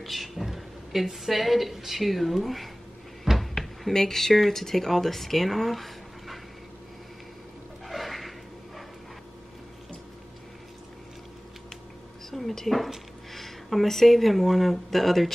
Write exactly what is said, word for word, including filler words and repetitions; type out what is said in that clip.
It said to make sure to take all the skin off. So I'm gonna take, I'm gonna save him one of the other.